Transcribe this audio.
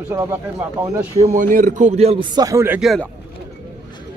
راه باقي ما عطاوناش فيهم وني الركوب ديال بصح والعقاله.